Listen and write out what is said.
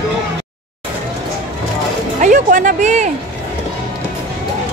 Ayoko, anabi.